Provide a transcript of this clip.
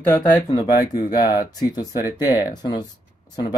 ータータイプのバイクが追突されて、その